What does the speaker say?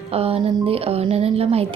नणंदला माहिती.